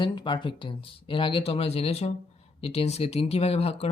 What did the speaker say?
Perfect tense. এর আগে তোমরা জেনেছো যে টেন্সকে তিনটি ভাগে ভাগ করা।